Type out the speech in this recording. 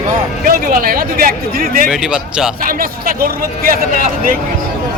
কেউ দেওয়া লাগে না, তুই একটা জিনিস দেখ। বেটি বাচ্চা। আমরা সুতা গরুর মধ্যে কি আছে না আছে দেখিস।